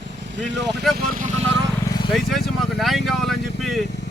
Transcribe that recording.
వీళ్ళు ఒకటే కోరుకుంటున్నారు, దయచేసి మాకు న్యాయం కావాలని చెప్పి.